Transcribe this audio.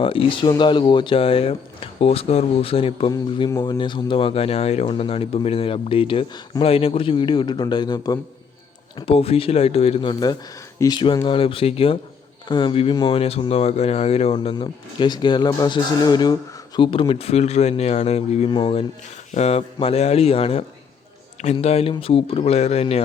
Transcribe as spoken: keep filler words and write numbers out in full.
East Bengal കോച്ചായ Oscar ബ്രൂസൻ ഇപ്പം വിപിൻ മോഹനെ സ്വന്തമാക്കാൻ ആഗ്രഹമുണ്ടെന്നാണ് ഇപ്പം വരുന്ന ഒരു അപ്ഡേറ്റ്. നമ്മൾ അതിനെക്കുറിച്ച് വീഡിയോ ഇട്ടിട്ടുണ്ടായിരുന്നു. ഇപ്പം ഇപ്പോൾ ഒഫീഷ്യലായിട്ട് വരുന്നുണ്ട് ഈസ്റ്റ് ബംഗാൾ എഫ് സിക്ക് വിപിൻ മോഹനെ സ്വന്തമാക്കാൻ ആഗ്രഹമുണ്ടെന്നും. ഗൈസ്, കേരള ബ്ലാസ്റ്റേഴ്സിലെ ഒരു സൂപ്പർ മിഡ്ഫീൽഡർ തന്നെയാണ് വിപിൻ മോഹൻ. മലയാളിയാണ്, എന്തായാലും സൂപ്പർ പ്ലെയർ തന്നെയാണ്.